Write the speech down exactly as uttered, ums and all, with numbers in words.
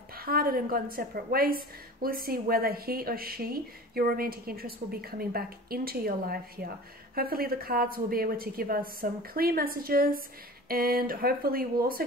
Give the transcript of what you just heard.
Parted and gone separate ways. We'll see whether he or she, your romantic interest, will be coming back into your life here. Hopefully the cards will be able to give us some clear messages, and hopefully we'll also